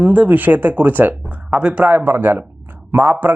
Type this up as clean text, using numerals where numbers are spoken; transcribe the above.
എന്ത് വിഷയത്തെക്കുറിച്ച് അഭിപ്രായം പറഞ്ഞാലും.